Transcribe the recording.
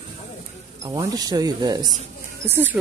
I wanted to show you this. This is